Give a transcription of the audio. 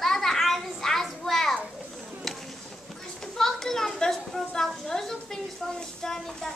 Other islands as well. Christopher Columbus brought back loads of things from his journey that